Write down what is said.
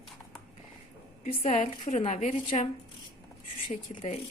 Güzel fırına vereceğim. Şu şekilde.